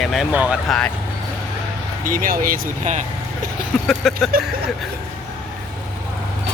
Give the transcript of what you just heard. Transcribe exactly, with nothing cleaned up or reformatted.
เห็นไหมหมอกระทาย ดีไม่เอา เอ ศูนย์ ห้า